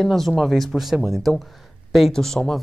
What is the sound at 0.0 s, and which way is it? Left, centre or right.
Speech, centre.